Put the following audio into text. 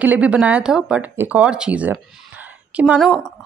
के लिए भी बनाया था। बट एक और चीज़ है कि मानो।